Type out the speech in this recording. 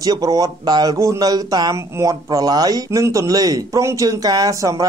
ជាពលរដ្ឋដែលរស់នៅតាមមាត់ប្រឡាយនិងទន្លេប្រុងជើងការសម្រាប់។